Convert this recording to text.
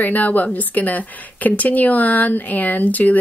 Right now, but I'm just gonna continue on and do